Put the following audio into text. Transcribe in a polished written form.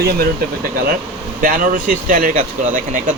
Maroon type একটা colour, Banarasi স্টাইলের কাজ করা। দেখেন একটা।